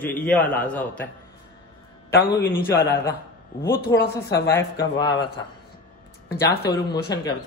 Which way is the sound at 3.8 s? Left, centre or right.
Centre.